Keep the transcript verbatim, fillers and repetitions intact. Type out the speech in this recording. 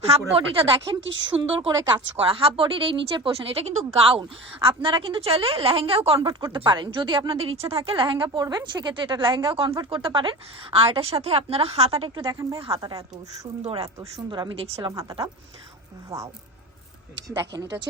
Half বডিটা দেখেন কি সুন্দর করে কাজ করা। হাফ বডির এই নিচের পোর্শন, এটা কিন্তু গাউন। আপনারা কিন্তু চাইলে লেহেঙ্গাও কনভার্ট করতে পারেন, যদি আপনাদের ইচ্ছা থাকে লেহেঙ্গা পরবেন, সেক্ষেত্রে এটা লেহেঙ্গাও কনভার্ট করতে পারেন। আর এটার সাথে আপনারা হাতাটা একটু দেখেন ভাই, হাতাটা এত সুন্দর, এত সুন্দর। আমি দেখছিলাম হাতাটা, ওয়াও। দেখেন, এটা হচ্ছে।